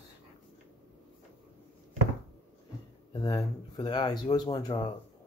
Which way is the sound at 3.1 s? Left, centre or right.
Centre.